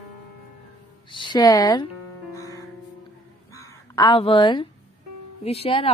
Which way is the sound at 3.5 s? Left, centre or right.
Centre.